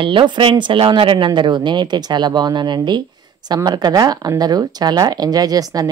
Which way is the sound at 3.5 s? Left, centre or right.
Right.